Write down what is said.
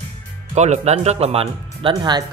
Có lực đánh rất là mạnh, đánh hai.